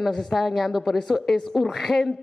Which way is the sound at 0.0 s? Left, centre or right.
Centre.